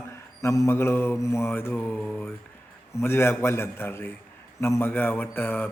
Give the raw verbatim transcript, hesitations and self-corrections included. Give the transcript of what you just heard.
ನಮ್ಮ ಮಗಳು ಮ ಇದು ಮದುವೆ ಆಗಿ ಒಲ್ಲೆ ಅಂತಾಳೆ ರೀ, ನಮ್ಮ ಮಗ ಒಟ್ಟು.